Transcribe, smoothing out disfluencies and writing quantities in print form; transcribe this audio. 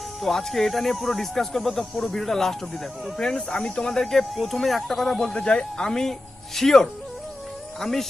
তো আজকে এটা নিয়ে পুরো ডিসকাস করবো, তো পুরো ভিডিওটা লাস্ট অব্দি দেখো। তো ফ্রেন্ডস, আমি তোমাদেরকে প্রথমে একটা কথা বলতে চাই, আমি শিওর।